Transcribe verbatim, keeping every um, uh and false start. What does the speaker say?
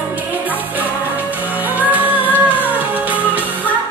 Di belakang.